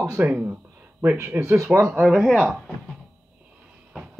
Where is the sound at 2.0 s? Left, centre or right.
Centre.